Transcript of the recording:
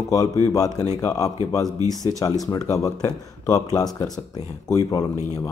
Call पे भी बात करने का आपके पास 20 से 40 मिनट का वक्त है, तो आप क्लास कर सकते हैं, कोई प्रॉब्लम नहीं है वहाँ।